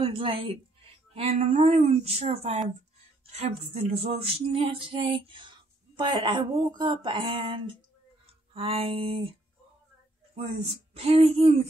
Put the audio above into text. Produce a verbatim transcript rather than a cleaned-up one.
Late, and I'm not even sure if I've typed the devotion yet today, but I woke up and I was panicking.